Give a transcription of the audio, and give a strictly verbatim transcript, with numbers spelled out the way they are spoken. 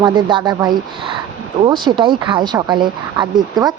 তোমাদের দাদা ভাই, ও সেটাই খায় সকালে। আর দেখতে পাচ্ছ।